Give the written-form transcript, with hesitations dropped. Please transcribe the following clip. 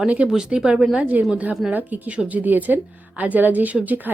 অনেকে বুঝতেই পারবেন না যে এর মধ্যে আপনারা কী কী সবজি দিয়েছেন, আর যারা যে সবজি খায়।